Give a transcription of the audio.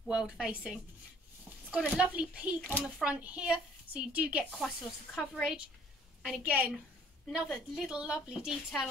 World facing. It's got a lovely peak on the front here, so you do get quite a lot of coverage. And again, another little lovely detail.